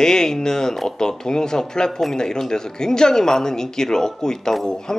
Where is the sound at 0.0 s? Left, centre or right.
Left.